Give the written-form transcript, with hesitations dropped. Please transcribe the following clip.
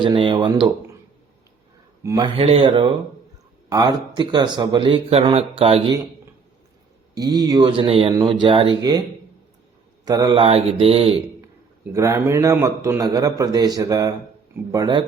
ಯೋಜನೆಯ ಒಂದು ಮಹಿಳೆಯರು ಆರ್ಥಿಕ ಸಬಲೀಕರಣಕ್ಕಾಗಿ ಈ ಯೋಜನೆಯನ್ನು ಜಾರಿಗೆ ತರಲಾಗಿದೆ. ಗ್ರಾಮೀಣ ಮತ್ತು ನಗರ ಪ್ರದೇಶದ ಬಡ.